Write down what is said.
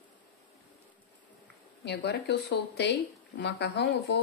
E agora que eu soltei o macarrão, eu vou